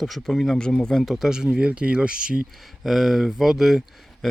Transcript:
Przypominam, że Movento też w niewielkiej ilości wody.